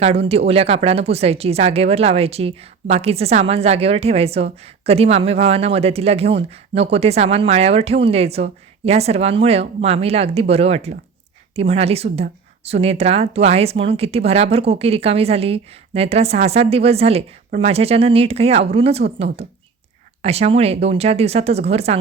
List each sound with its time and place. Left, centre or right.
0.0 s speech: right